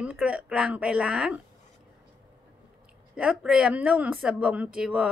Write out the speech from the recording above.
นเกลอะกรังไปล้าง แล้วเตรียมนุ่งสบงจีว